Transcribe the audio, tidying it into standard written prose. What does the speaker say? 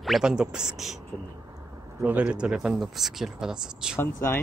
레반도프스키. 좋네. 로베르토 레반도프스키를 받았었죠. 선사인.